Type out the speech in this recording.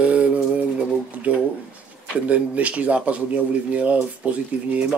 Nebo kdo ten dnešní zápas hodně ovlivnil v pozitivním.